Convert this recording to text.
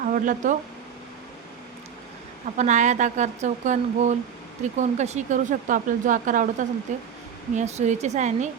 आवडला तो. आपण आयात आकार, चौकोन, गोल, त्रिकोण कशी करू शकतो, आपल्याला जो आकार आवडत असेल ते. मी या सुरीच्या सहाय्याने.